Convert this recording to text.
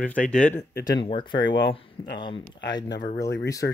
If they did, it didn't work very well. I never really researched.